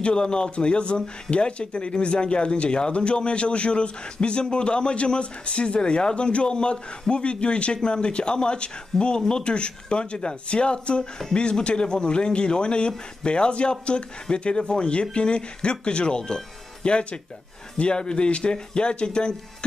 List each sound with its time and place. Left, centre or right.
0.1 s speech: left
16.2 s speech: left
16.8 s speech: left